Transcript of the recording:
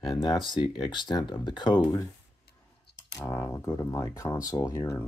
And that's the extent of the code. I'll go to my console here and